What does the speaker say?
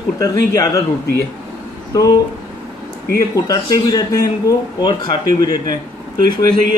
कुतरने की आदत होती है, तो ये कुतरते भी रहते हैं इनको और खाते भी रहते हैं, तो इस वजह से ये।